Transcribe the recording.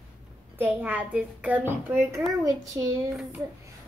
They have this gummy burger, which is